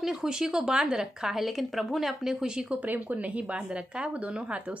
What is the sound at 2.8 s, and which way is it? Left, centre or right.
Speech, right.